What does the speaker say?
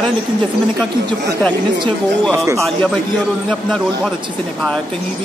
लेकिन जैसे मैंने कहा कि जो प्रोटैगनिस्ट है वो आलिया भट्ट है और उन्होंने अपना रोल बहुत अच्छे से निभाया। कहीं भी।